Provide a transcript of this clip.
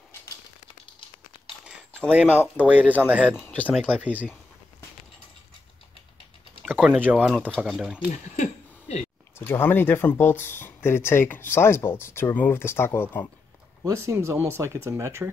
I'll lay them out the way it is on the head, just to make life easy. According to Joe, I don't know what the fuck I'm doing. So Joe, how many different bolts did it take, size bolts, to remove the stock oil pump? Well, this seems almost like it's a metric.